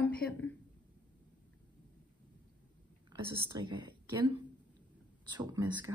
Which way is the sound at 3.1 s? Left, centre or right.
Centre.